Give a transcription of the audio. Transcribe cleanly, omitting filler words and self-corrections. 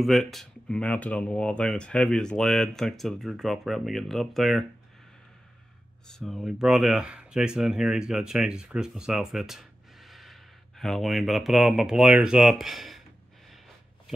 It and mount it on the wall. I think it's heavy as lead. Thanks to the Dewdropper helped me get it up there. So we brought Jason in here. He's got to change his Christmas outfit, Halloween. But I put all my players up.